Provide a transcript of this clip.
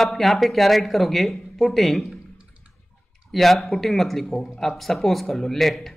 आप यहाँ पे क्या राइट करोगे, पुटिंग, या पुटिंग मत लिखो, आप सपोज कर लो, लेट।